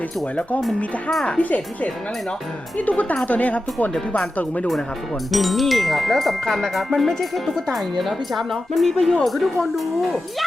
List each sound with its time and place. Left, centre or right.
1.4 s speech: left
5.3 s speech: centre